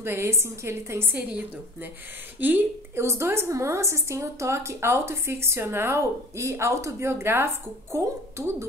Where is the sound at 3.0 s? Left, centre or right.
Right.